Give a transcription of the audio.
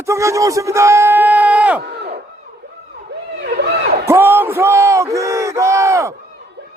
대통령님 오십니다! 공소기각!